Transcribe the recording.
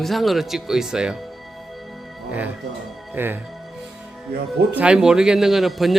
영상으로 찍고 있어요. 예. 야, 보통 잘 모르겠는 거는 번역.